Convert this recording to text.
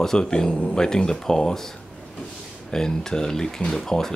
Also been biting the paws and licking the paws.